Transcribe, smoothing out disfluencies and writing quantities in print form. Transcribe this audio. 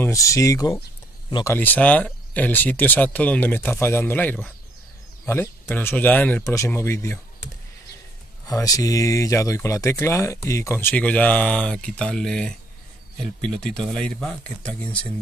Consigo localizar el sitio exacto donde me está fallando el airbag, ¿vale? Pero eso ya en el próximo vídeo. A ver si ya doy con la tecla y consigo ya quitarle el pilotito del airbag que está aquí encendido.